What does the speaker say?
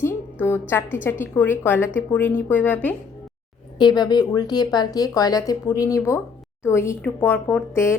তো চারটি চারটি করে কয়লাতে পুড়ে নিব এভাবে। এভাবে উল্টিয়ে পাল্টিয়ে কয়লাতে পুড়ে নিব। তো একটু পর পর তেল।